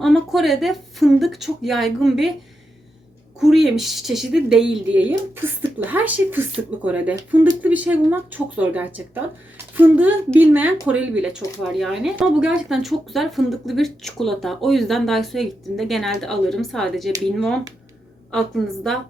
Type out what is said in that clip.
Ama Kore'de fındık çok yaygın bir kuru yemiş çeşidi değil diyeyim. Fıstıklı. Her şey fıstıklı Kore'de. Fındıklı bir şey bulmak çok zor gerçekten. Fındığı bilmeyen Koreli bile çok var yani. Ama bu gerçekten çok güzel fındıklı bir çikolata. O yüzden Daiso'ya gittiğimde genelde alırım. Sadece 1000 won. Aklınızda.